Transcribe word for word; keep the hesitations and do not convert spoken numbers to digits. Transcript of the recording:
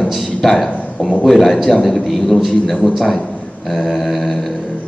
期待啊，我们未来这样的一个领域东西能够在呃。